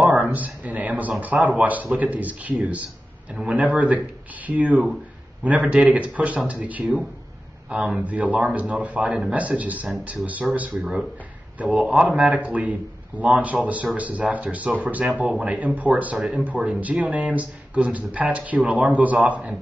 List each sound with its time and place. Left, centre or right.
0.0 s a sound: centre
1.2 s speech: centre
10.8 s speech: centre
11.5 s a man's voice: centre